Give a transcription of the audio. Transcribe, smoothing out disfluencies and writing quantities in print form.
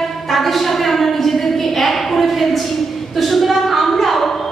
তাদের সাথে আমরা নিজেদেরকে এক করে ফেলছি। তো সুতরাং আমরাও